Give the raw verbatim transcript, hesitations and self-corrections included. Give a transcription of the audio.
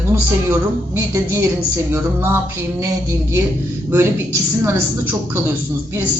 Bunu seviyorum, bir de diğerini seviyorum. Ne yapayım, ne edeyim diye böyle bir ikisinin arasında çok kalıyorsunuz. Birisi